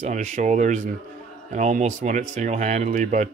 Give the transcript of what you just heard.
on his shoulders and almost won it single-handedly. But